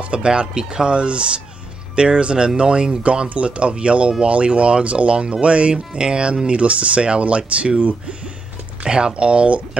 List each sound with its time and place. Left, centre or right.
0.0 s music: right
0.3 s speech: right
3.3 s speech: right
6.4 s speech: right
8.8 s speech: right
9.1 s speech: right